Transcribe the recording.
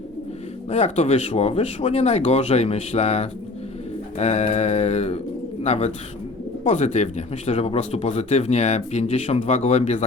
No jak to wyszło? Wyszło nie najgorzej, myślę. Nawet pozytywnie. Myślę, że po prostu pozytywnie. 52 gołębie.